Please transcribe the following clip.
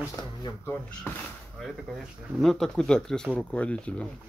В нем тонешь. А это, конечно... Ну, это такое, да, кресло руководителя.